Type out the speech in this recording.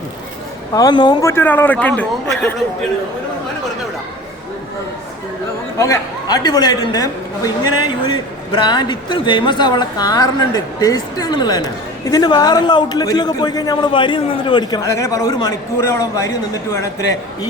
അവൻ നോമ്പ് പറ്റിയ ഒരാളെ ഉണ്ട്. ഓക്കെ, അടിപൊളിയായിട്ടുണ്ട്. അപ്പൊ ഇങ്ങനെ ഈ ഒരു ബ്രാൻഡ് ഇത്ര ഫേമസ് ആവാനുള്ള കാരണമുണ്ട്, ടേസ്റ്റ് ആണെന്നുള്ളത് തന്നെ. ഇതിന്റെ വേറെയുള്ള ഔട്ട്ലെറ്റിലൊക്കെ പോയി കഴിഞ്ഞാൽ നമ്മൾ വരി നിന്നിട്ട് മേടിക്കണം. അതങ്ങനെ പറ, ഒരു മണിക്കൂറോളം വരി നിന്നിട്ട് വേണം അത്രേ ഈ.